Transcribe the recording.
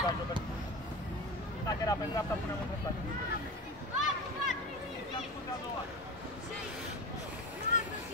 Dacă era pe dreapta, puneam în dreptate.